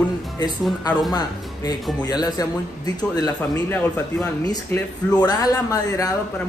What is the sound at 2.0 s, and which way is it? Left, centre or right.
Speech, centre.